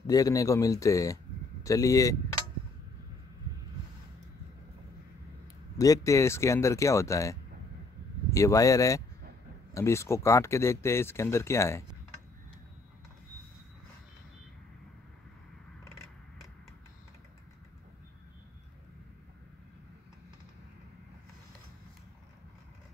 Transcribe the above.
देखने को मिलते हैं। चलिए देखते हैं इसके अंदर क्या होता है। ये वायर है, अभी इसको काट के देखते हैं इसके अंदर क्या है।